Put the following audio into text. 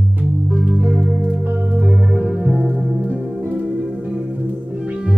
(no speech)